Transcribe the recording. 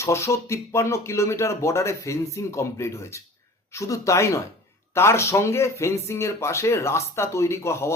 653 kilometre বর্ডারে fencing complete হয়েছে। শুধু তাই নয়, তার সঙ্গে ফেন্সিংয়ের পাশে রাস্তা তৈরি হওয়া।